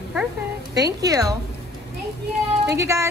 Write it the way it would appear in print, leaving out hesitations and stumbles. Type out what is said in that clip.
Perfect. Thank you. Thank you. Thank you guys.